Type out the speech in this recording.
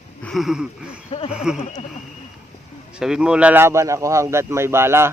Sabi mo, lalaban ako hanggat may bala.